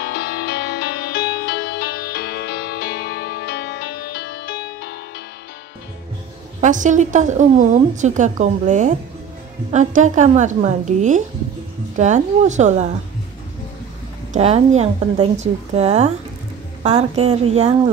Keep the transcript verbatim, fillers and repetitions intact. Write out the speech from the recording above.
Fasilitas umum juga komplit, ada kamar mandi dan musola. Dan yang penting juga parkir yang